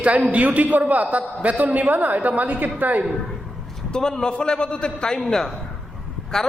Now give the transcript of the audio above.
Time duty করবা, তার বেতন নিবা না, এটা মালিকের টাইম, তোমার নফল ইবাদতের টাইম না। কারণ।